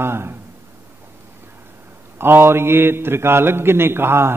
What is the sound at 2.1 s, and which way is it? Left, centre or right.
A man's voice, right.